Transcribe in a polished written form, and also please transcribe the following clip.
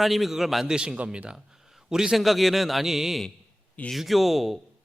하나님이 그걸 만드신 겁니다. 우리 생각에는 아니, 유교